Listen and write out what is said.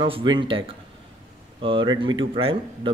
of Wintech Redmi 2 Prime.